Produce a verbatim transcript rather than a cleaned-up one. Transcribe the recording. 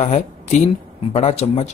है तीन बड़ा चम्मच।